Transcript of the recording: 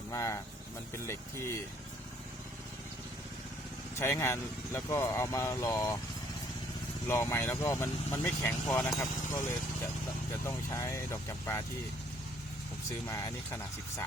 ว่ามันเป็นเหล็กที่ ใช้งานแล้วก็เอามาหล่อใหม่แล้วก็มันไม่แข็งพอนะครับ ก็เลยจะต้องใช้ดอกจำปาที่ ผมซื้อมาอันนี้ขนาด 13